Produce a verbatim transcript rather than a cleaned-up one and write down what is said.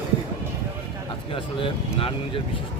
আজকে আসলে নারায়ণগঞ্জের বিশিষ্ট।